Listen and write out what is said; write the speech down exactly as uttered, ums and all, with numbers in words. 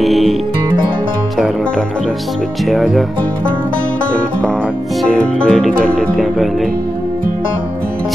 चार मत आना रस बच्चे आ जा। चल पाँच से रेडी कर लेते हैं पहले।